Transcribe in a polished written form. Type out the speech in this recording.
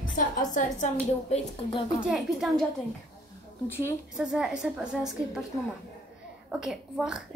Սա ասա, սա մի րոպեից կգա։ Պիտի անջատենք։ Ինչի՞։ Սա սկիպ պրծնում է։ Okay, վախ։